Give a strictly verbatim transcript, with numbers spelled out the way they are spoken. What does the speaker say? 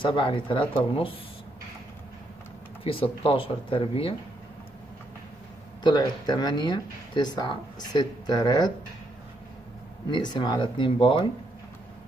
سبعة لتلاتة ونص في ستاشر تربيع، طلعت تمانية تسعة ستة rad. نقسم على اتنين pi.